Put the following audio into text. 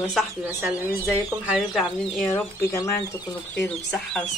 وصحبه وسلم. ازيكم حبايبي، عاملين إيه؟ يا رب جميعا تكونوا بخير وبصحه.